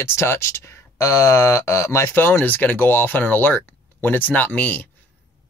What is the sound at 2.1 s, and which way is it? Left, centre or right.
Speech, left.